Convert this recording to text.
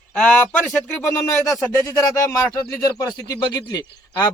पण शेतकरी बंधूंनो, एकदा सध्याची जर आता महाराष्ट्रातली जर परिस्थिती बघितली.